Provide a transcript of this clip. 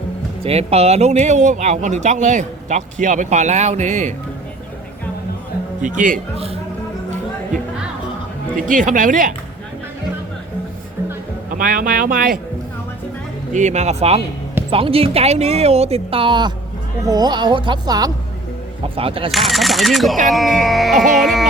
เจเปิดลูกนี้โอ้เอามาถึงจ็อกเลยจ็อกเคลียร์ไปก่อนแล้วนี่ กิกี้ กิกี้ทำอะไรวะเนี่ย เอาไหมเอาไหมเอาไหม กี้มากับฟองฟองยิงไกลลูกนี้โอ้ติดต่อโอ้โหเอาท็อปสอง ท็อปสองจะกระชากท็อปสองยิงเหมือนกันลูกนี้โอ้โหเรียบร้อย